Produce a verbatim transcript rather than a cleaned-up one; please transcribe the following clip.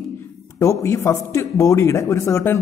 Top ഈ first ബോഡിയുടെ ഒരു സർട്ടൻ.